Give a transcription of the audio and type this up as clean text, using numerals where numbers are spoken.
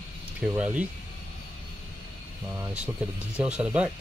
Pirelli. Nice, look at the details at the back.